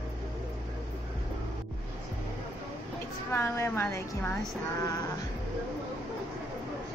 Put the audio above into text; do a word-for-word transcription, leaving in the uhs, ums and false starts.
一番上まで来ました。